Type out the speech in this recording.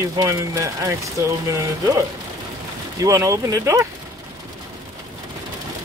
He's wanting to ask to open the door. You want to open the door?